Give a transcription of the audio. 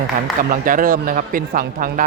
ข่งขันกำลังจะเริ่มนะครับ เป็นฝั่งทางด้าน